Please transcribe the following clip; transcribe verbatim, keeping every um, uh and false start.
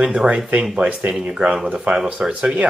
the right thing by standing your ground with the Five of Swords. So yeah.